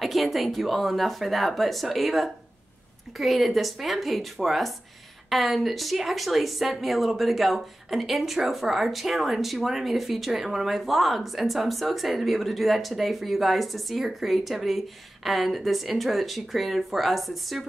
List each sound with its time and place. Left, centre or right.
0.0 s speech: centre